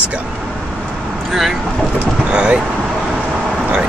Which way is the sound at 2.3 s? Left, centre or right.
Right.